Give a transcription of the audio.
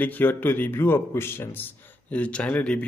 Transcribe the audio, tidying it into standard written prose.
Click here to review of questions. ଯଦି ଚାହିଁଲେ review.